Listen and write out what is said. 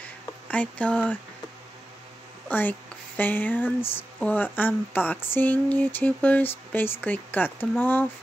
I thought like fans or unboxing YouTubers basically got them all.